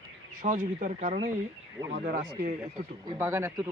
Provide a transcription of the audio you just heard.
সহযোগিতার কারণেই আমাদের আজকে এতটুকু। এই বাগান এতটুকু।